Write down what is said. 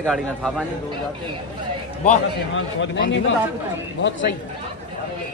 गाड़ी में था पानी। वाह, बहुत सही।